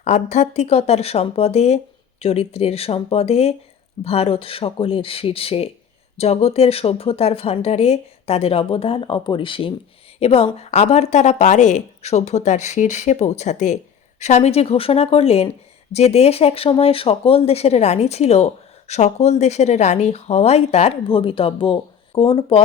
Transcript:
আধ্যাত্মিকতার সম্পদে, চরিত্রের সম্পদে ভারত সকলের শীর্ষে। জগতের সভ্যতার ভাণ্ডারে তাদের অবদান অপরিসীম এবং আবার তারা পারে সভ্যতার শীর্ষে পৌঁছাতে। স্বামীজি ঘোষণা করলেন, যে দেশ একসময় সকল দেশের রানী ছিল, সকল দেশের রানী হওয়াই তার ভবিতব্য। কোন পথ